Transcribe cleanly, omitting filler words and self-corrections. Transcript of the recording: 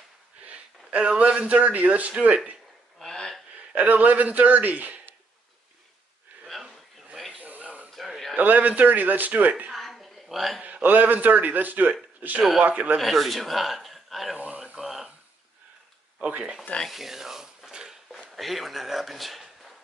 At 11:30, let's do it. What? At 11:30. Well, we can wait till 11:30. 11:30, let's do it. What? 11:30, let's do it. Let's do a walk at 11:30. It's too hot. I don't want to go out. Okay. Thank you, though. I hate when that happens.